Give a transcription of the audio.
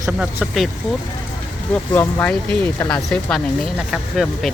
สำหรับสตรีทฟู้ด รวบรวมไว้ที่ตลาดเซฟวันอย่างนี้นะครับ เริ่มเป็น